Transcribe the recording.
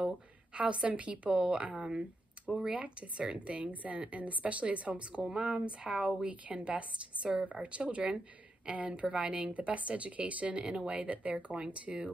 How some people will react to certain things, and especially as homeschool moms, how we can best serve our children and providing the best education in a way that they're going to